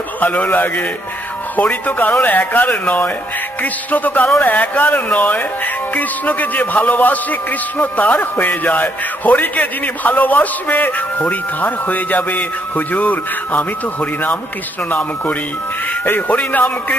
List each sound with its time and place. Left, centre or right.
0.2 s a man's voice: left
14.9 s a man's voice: left